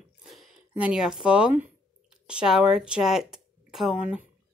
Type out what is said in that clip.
And then you have full, shower, jet, cone.